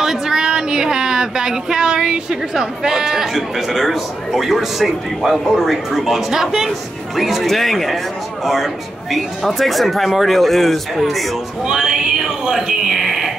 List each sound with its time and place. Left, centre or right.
0.0 s speech: centre
9.1 s speech: centre
11.6 s music: centre
12.6 s a sound: centre